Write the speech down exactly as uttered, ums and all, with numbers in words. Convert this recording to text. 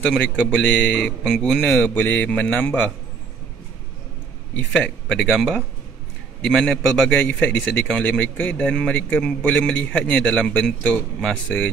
Mereka boleh, pengguna boleh menambah efek pada gambar, di mana pelbagai efek disediakan oleh mereka dan mereka boleh melihatnya dalam bentuk masa.